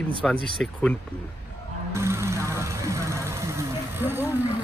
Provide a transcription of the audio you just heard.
27 Sekunden.